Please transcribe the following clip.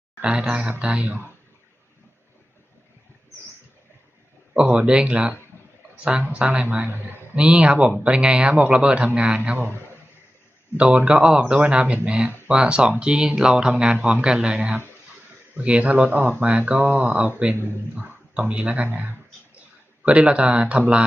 ได้ครับได้อยู่ โอ้โห เด้งแล้ว สร้างอะไรมาเลยนี่ครับผม เป็นไงครับบอกระเบิดทำงานครับผม โดนก็ออกด้วยนะครับ เห็นไหมฮะว่า2ที่เราทำงานพร้อมกันเลยนะครับ โอเค ถ้ารถออกมาก็เอาเป็นตรงนี้แล้วกันนะครับ เพื่อที่เราจะทำลาย